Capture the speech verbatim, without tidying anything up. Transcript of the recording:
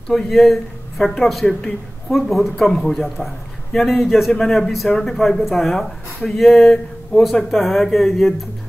तो ये factor of safety खुद बहुत कम हो जाता है। यानी जैसे मैंने अभी पचहत्तर बताया, तो ये हो सकता है कि ये।